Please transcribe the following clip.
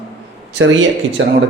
ചെറിയ കിച്ചണും കൂടെ.